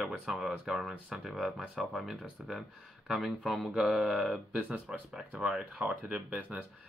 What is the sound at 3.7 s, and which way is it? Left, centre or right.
Speech, centre.